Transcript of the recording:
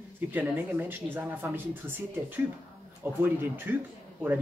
Es gibt ja eine Menge Menschen, die sagen einfach, mich interessiert der Typ, obwohl die den Typ oder